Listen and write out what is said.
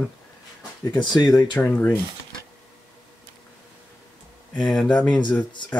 You can see they turn green. And that means it's